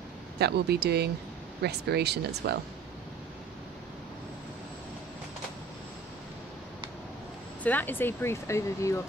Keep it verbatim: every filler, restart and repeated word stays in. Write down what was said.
that will be doing respiration as well. So that is a brief overview of